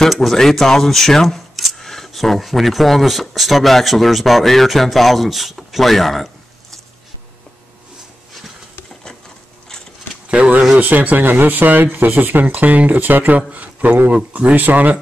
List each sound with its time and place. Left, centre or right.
0.1 s speech: centre
10.4 s speech: right
10.8 s speech: right
11.2 s speech: right
13.5 s speech: right